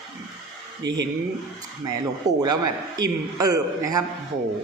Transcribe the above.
นี่เห็นแหมหลวงปู่แล้วแบบอิ่มเอิบนะครับโอ้โห